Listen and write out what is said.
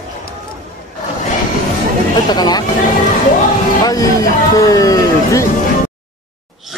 入ったかな。はい、チーズ。